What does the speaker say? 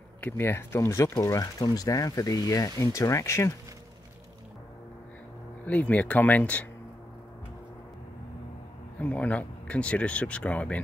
Give me a thumbs up or a thumbs down for the interaction. Leave me a comment. And why not consider subscribing.